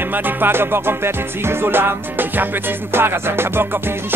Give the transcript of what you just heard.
Immer die Frage, warum fährt die Ziege so lahm? Ich hab jetzt diesen Fahrer satt, kein Bock auf diesen.